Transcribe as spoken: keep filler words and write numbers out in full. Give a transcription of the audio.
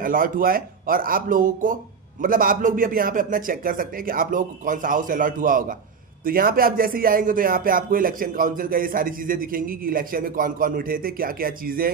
Allot हुआ है। और आप लोगों को मतलब आप लोग भी अब यहाँ पे अपना चेक कर सकते हैं कि आप लोगों को कौन सा हाउस अलॉट हुआ होगा। तो यहाँ पे आप जैसे ही आएंगे तो यहाँ पे आपको इलेक्शन काउंसिल का ये सारी चीज़ें दिखेंगी कि इलेक्शन में कौन कौन उठे थे, क्या क्या चीज़ें।